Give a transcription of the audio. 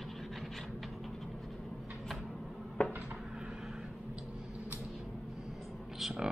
So